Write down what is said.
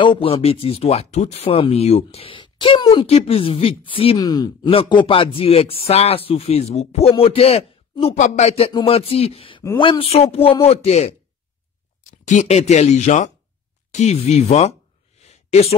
Yo pran betiz tou a tout fanmi yo. Ki moun ki plis viktim nan konpa dirèk sa sou Facebook? Pwomotè, nou pap bay tèt nou manti. Mwen m son pwomotè ki entèlijan, ki vivan, e son.